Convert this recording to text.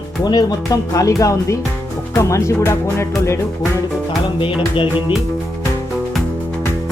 కోనేరు మొత్తం ఖాళీగా ఉంది. ఒక్క మనిషి కూడా కోనేరులో లేడు. కోనేరుకు తాళం వేయడం జరిగింది.